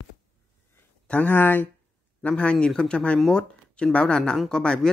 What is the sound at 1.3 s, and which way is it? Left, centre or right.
Speech, left.